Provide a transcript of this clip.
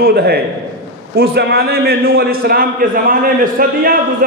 है। उस ज़माने में नूह अलैहिस्सलाम के ज़माने में सदियां गुजर।